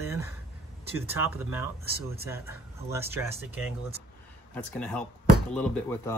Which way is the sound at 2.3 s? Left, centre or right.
Centre.